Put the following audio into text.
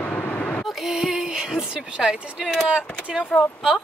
Oké, super saai. Het is nu 7:40.